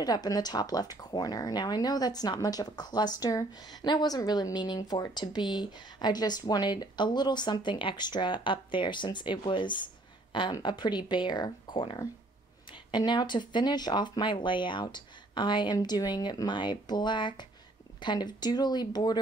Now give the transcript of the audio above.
It up in the top left corner. Now I know that's not much of a cluster, and I wasn't really meaning for it to be. I just wanted a little something extra up there since it was a pretty bare corner. And now to finish off my layout, I am doing my black kind of doodly border.